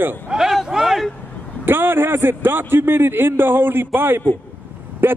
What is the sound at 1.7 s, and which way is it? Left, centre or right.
A man's voice, right.